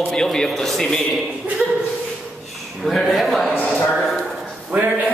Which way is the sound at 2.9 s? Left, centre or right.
Centre.